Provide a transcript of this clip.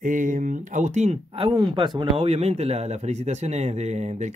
Agustín, hago un paso. Bueno, obviamente las felicitaciones del